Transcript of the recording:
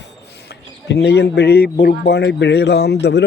பின்னையன் பிழை பொறுப்பானை பிழையெல்லாம் தவிர.